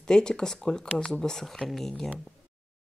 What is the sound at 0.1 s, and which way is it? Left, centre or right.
Speech, centre.